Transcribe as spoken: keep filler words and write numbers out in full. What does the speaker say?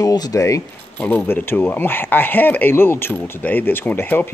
Tool today, or a little bit of tool. I'm, I have a little tool today that's going to help you.